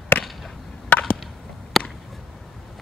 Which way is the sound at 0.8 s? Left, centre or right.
Left.